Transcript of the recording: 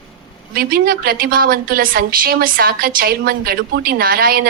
విభిన్న ప్రతిభావంతుల సంక్షేమ శాఖ చైర్మన్ గడుపూటి నారాయణ.